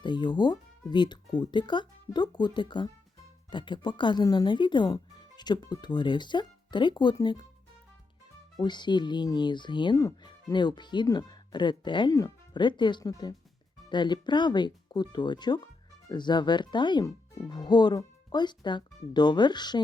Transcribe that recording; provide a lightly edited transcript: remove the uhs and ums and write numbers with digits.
Його від кутика до кутика, так як показано на відео, щоб утворився трикутник. Усі лінії згину необхідно ретельно притиснути. Далі правий куточок завертаємо вгору, ось так, до вершини.